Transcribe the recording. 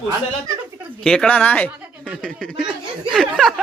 खेकडा नाही.